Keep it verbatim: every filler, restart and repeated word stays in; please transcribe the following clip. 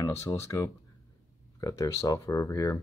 Oscilloscope. Got their software over here.